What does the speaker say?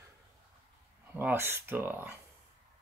Azt a...